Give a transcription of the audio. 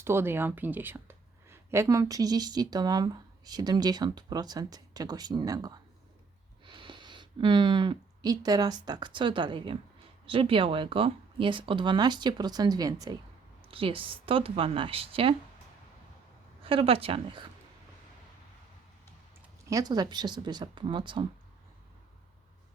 100 odjęłam 50. Jak mam 30, to mam 70% czegoś innego. I teraz tak, co dalej wiem? Że białego jest o 12% więcej, czyli jest 112 herbacianych. Ja to zapiszę sobie za pomocą.